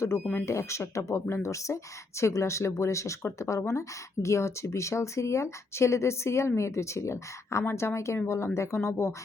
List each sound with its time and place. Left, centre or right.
0.4 s speech: left
7.6 s speech: left